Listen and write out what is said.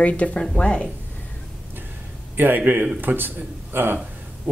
Different way. Yeah, I agree. It puts.